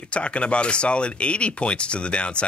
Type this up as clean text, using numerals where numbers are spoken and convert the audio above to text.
You're talking about a solid 80 points to the downside.